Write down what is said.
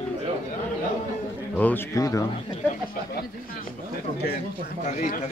ראש פינה. כן, טרי.